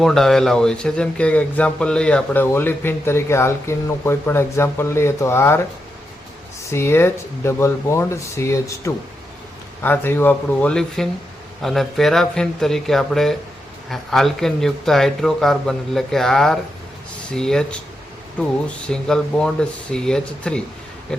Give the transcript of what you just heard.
Bond આવેલા હોય છે. જેમ કે એક એક્ઝામ્પલ લઈએ આપણે, ઓલિફિન તરીકે આલ્કિનનું કોઈ પણ એક્ઝામ્પલ લઈએ તો R CH double bond CH2, આ થયું આપણું ઓલિફિન. અને પેરાફિન તરીકે આપણે આલ્કેનયુક્ત હાઇડ્રોકાર્બન એટલે કે R CH2 single bond CH3.